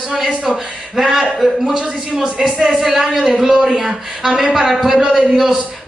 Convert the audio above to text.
Esto, ¿verdad? Muchos decimos, este es el año de gloria, amén, para el pueblo de Dios.